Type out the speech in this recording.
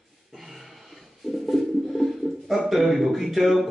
Up, daar heb je Bokito.